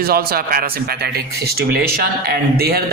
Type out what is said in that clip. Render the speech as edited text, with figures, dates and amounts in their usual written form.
Is also a parasympathetic stimulation, and there